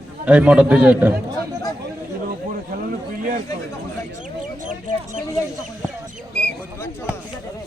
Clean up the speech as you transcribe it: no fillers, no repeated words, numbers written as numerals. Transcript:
এই মোটর দিয়ে এটা।